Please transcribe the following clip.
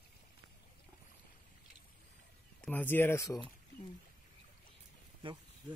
মাছ দিয়ে রাখছো?